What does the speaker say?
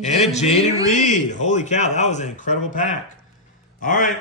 And a Jayden Reed. Holy cow, that was an incredible pack. All right.